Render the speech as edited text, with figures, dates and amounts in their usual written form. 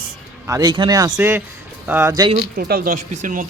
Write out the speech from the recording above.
আর এইখানে আছে যাই হোক টোটাল 10 পিসের মতো।